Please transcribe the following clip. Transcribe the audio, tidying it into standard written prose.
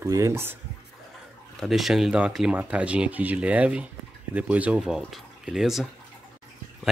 Eles. Tá deixando ele dar uma aclimatadinha aqui de leve e depois eu volto, beleza?